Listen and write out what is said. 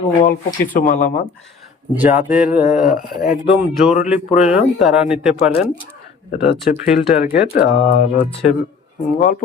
এবং অল্প কিছু মালামাল, যাদের একদম জরুরি প্রয়োজন তারা নিতে পারেন। এটা হচ্ছে ফিল্টার গেট, আর হচ্ছে অল্প।